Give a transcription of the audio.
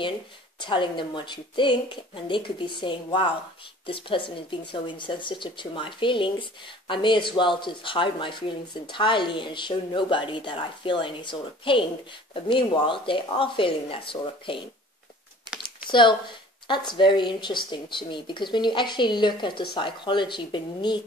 Telling them what you think, and they could be saying, wow, this person is being so insensitive to my feelings. I may as well just hide my feelings entirely and show nobody that I feel any sort of pain. But meanwhile, they are feeling that sort of pain. So that's very interesting to me, because when you actually look at the psychology beneath